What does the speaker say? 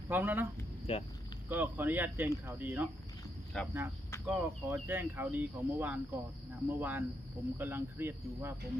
พร้อมแล้วเนาะ จ้ะ ก็ขออนุญาตแจ้งข่าวดีเนาะ ครับ นะก็ขอแจ้งข่าวดีของเมื่อวานก่อนนะเมื่อวานผมกำลังเครียดอยู่ว่าผม